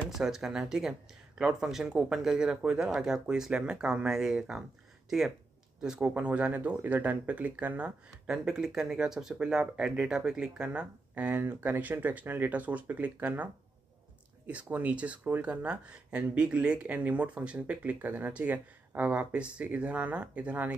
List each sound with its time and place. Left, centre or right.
0.1 s speech: centre
5.8 s speech: centre